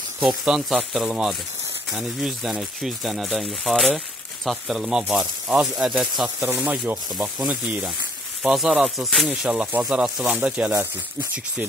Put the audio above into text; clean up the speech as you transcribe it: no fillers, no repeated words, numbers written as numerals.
Topdan çatdırılmadır. Yəni 100 dənə, 200 dənədən yuxarı çatdırılma var. Az ədəd çatdırılma yoxdur. Bax, bunu deyirəm. Bazar açılsın inşallah. Bazar açılanda gələrsiniz. 3XL.